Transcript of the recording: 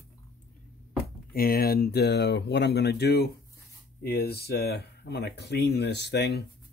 And what I'm going to do is I'm going to clean this thing.